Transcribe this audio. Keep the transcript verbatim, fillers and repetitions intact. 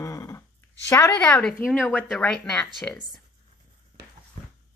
Shout it out if you know what the right match is.